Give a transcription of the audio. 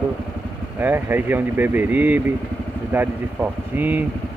Região de Beberibe, cidade de Fortim.